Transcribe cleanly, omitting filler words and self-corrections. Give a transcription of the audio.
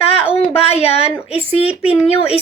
Taong bayan, isipin nyo.